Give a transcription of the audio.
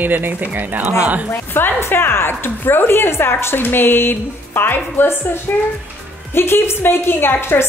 Need anything right now, huh? Fun fact, Brody has actually made 5 lists this year. He keeps making extra.